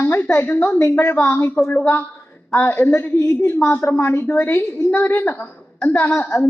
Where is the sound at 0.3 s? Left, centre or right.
Left.